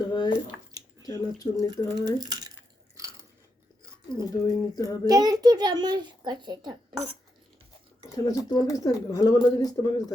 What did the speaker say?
হয়, চানাচুর নিতে হয়, দই নিতে হবে। চানাচুর আমার কাছে থাকবে। চানাচুর তোমার কাছে থাকবে, ভালো ভালো জিনিস তোমার কাছে।